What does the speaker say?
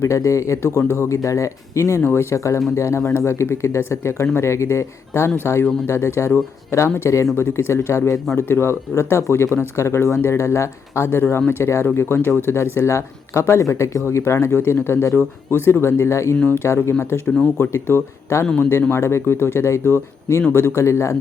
ಬಿಡದೆ ಎತ್ತುಕೊಂಡು ಹೋಗಿದ್ದಾಳೆ. ಇನ್ನೇನು ವೈಶಾಖಳ ಮುಂದೆ ಅನಾವರಣವಾಗಬೇಕಿದ್ದ ಸತ್ಯ ಕಣ್ಮರೆಯಾಗಿದೆ. ತಾನು ಸಾಯುವ ಮುಂದಾದ ಚಾರು. ರಾಮಾಚಾರಿಯನ್ನು ಬದುಕಿಸಲು ಚಾರುವೆ ಮಾಡುತ್ತಿರುವ ವ್ರತ ಪೂಜೆ ಪುನಸ್ಕಾರಗಳು ಒಂದೆರಡಲ್ಲ. ಆದರೂ ರಾಮಾಚಾರಿಯ ಆರೋಗ್ಯ ಕೊಂಚವೂ ಸುಧಾರಿಸಿಲ್ಲ. ಕಪಾಲಿ ಬೆಟ್ಟಕ್ಕೆ ಹೋಗಿ ಪ್ರಾಣಜ್ಯೋತಿಯನ್ನು ತಂದರೂ ಉಸಿರು ಬಂದಿಲ್ಲ. ಇನ್ನು ಚಾರುಗೆ ಮತ್ತಷ್ಟು ನೋವು ಕೊಟ್ಟಿತ್ತು. ತಾನು ಮುಂದೇನು ಮಾಡಬೇಕೋ ತೋಚದಾಯಿತು. ನೀನು ಬದುಕಲಿಲ್ಲ.